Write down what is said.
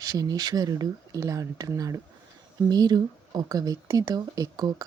శనీశ్వరుడు ఇలా అంటున్నాడు, మీరు ఒక వ్యక్తితో ఎక్కువ.